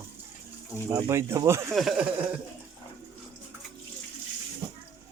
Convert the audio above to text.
Unggoy. Baboy damo.